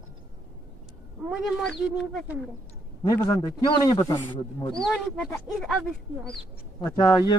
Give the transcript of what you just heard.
मुझे मोदी नहीं पसंद है। नहीं पसंद है? क्यों नहीं पसंद मोदी? वो नहीं पता। अब इसकी बात। अच्छा, ये।